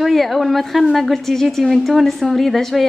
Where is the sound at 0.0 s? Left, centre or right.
Centre.